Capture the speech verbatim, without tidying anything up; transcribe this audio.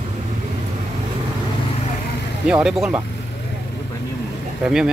Ini ori bukan, Bang? Itu premium. Premium ya.